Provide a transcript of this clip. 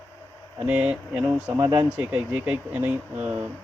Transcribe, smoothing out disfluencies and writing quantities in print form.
અને એનું સમાધાન છે કંઈક જે કંઈક એની.